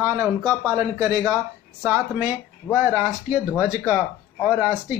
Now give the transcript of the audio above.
है उनका पालन करेगा। साथ में वह राष्ट्रीय ध्वज का और राष्ट्रीय।